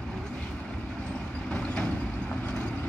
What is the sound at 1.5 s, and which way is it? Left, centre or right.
Vehicle, centre.